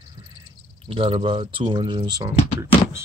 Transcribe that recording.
Got about 200 and something crickets.